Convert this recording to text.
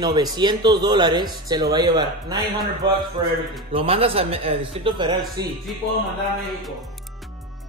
$900 se lo va a llevar. $900 for everything. ¿Lo mandas al Distrito Federal? Sí. Sí puedo mandar a México.